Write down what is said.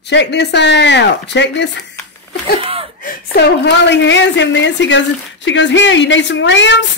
Check this out. Check this. So Holly hands him this. She goes, here, you need some rims?